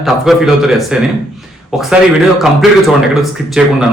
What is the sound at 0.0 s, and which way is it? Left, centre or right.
Speech, centre.